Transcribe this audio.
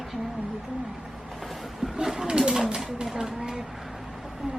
다양한 이동할 거예요. 핑퐁 그림 이쪽에다가 조금만.